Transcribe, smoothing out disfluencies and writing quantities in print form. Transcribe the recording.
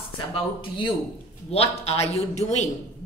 About you. What are you doing?